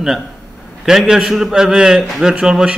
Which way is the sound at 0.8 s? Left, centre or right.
Centre.